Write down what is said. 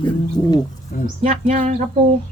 เป็นปู่ ย่ากับปู่